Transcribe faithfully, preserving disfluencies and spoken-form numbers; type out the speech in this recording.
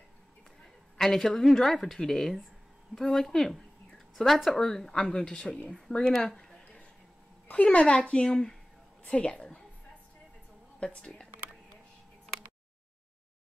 And if you let them dry for two days, they're like new. So that's what we're, I'm going to show you. We're gonna clean my vacuum together. Let's do that.